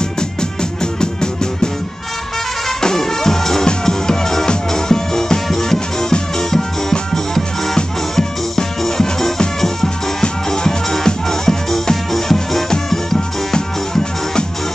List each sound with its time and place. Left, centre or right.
1.0 s music: left
2.8 s music: centre